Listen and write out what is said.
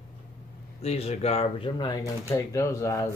These are garbage. I'm not even going to take those out of